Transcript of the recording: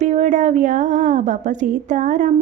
પીવડાવ્યા, Bapa Sitaram.